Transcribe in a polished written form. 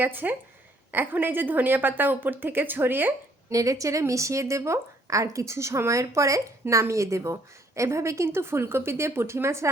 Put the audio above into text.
গেছে। এখন এই যে ধনিয়া পাতা উপর থেকে ছড়িয়ে নেড়ে চেড়ে মিশিয়ে দেব আর কিছু সময়ের পরে নামিয়ে দেব। এভাবে কিন্তু ফুলকপি দিয়ে পুঁটি মাছ।